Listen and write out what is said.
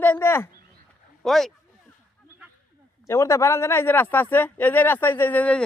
দে ওই এমন বারান্দা না, এই যে রাস্তা আছে, এই যে রাস্তা, এই যে।